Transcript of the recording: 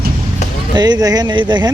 এই দেখেন, এই দেখেন।